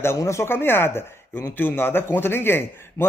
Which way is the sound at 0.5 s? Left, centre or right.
Left.